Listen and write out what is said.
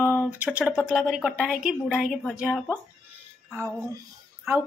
ଛୋଟ ଛୋଟ ପତଳା କରି କଟା ହେଇକି ବୁଡ଼ା ହେଇକି ଭଜା ହେବ। ଆଉ।